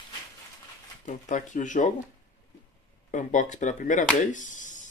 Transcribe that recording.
Então tá aqui o jogo. Unbox pela primeira vez.